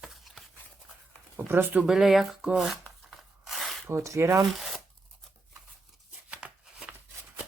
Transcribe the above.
Po prostu byle jak go pootwieram.